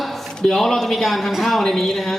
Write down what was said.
เดี๋ยวเราจะมีการทานข้าวในนี้นะฮะ